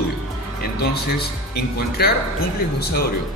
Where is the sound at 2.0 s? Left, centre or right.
Left.